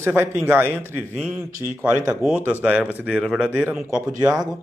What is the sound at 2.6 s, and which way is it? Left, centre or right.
Speech, centre.